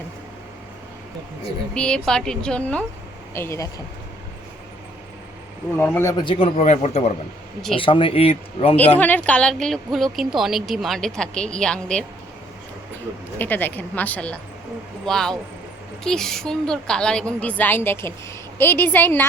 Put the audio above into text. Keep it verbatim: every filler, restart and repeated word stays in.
বিয়ে পার্টির জন্য এই যে দেখেন। এগুলো নর্মালি আপনি যে কোনো প্রোগ্রামে পড়তে পারবেন। জি। আর সামনে ঈদ, রমজান। এই ধরনের কালারগুলো কিন্তু অনেক ডিমান্ডে থাকে ইয়াংদের। এটা দেখেন, মাশাল্লাহ, ওয়াও, কি সুন্দর কালার এবং ডিজাইন দেখেন। এই ডিজাইন না।